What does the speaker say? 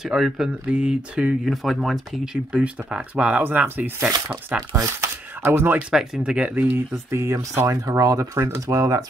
To open the two Unified Minds Pikachu booster packs. Wow, that was an absolutely stack post. I was not expecting to get the signed Harada print as well. That's